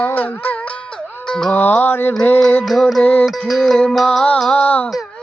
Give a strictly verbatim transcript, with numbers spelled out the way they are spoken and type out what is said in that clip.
গর্ভে ধরেছে মা।